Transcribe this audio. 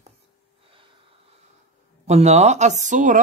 قلنا الصورة.